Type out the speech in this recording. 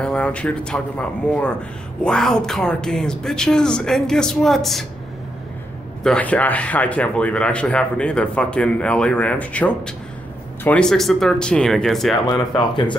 Lounge here to talk about more wild card games, bitches. And guess what? I can't believe it actually happened either. Fucking LA Rams choked 26-13 against the Atlanta Falcons.